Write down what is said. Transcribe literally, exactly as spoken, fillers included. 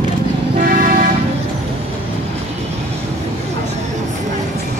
(no speech)